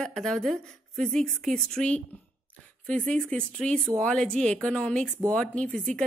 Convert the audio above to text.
அதாவது physics, history, zoology, economics, botany, physical.